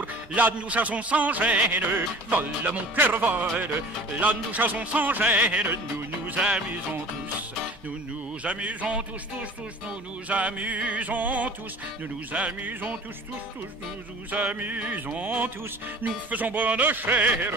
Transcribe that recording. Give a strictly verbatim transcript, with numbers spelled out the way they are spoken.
Là nous chassons sans gêne, vole mon cœur vole. Là nous chassons sans gêne, nous nous amusons tous. Nous nous amusons tous, tous, tous, nous nous amusons tous. Nous nous amusons tous, tous, tous, nous nous amusons tous. Nous faisons bonne chère.